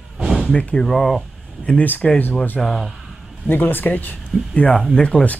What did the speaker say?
Mickey Rourke. In this case was Nicolas Cage? Yeah, Nicolas.